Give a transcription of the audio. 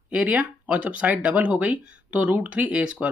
Area, और जब side double हो गई तो √3 a square.